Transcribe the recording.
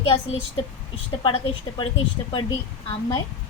అసలు ఇష్టపడక ఇష్టపడక ఇష్టపడి ఆ అమ్మాయి.